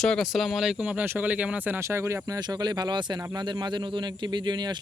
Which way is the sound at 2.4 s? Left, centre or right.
Right.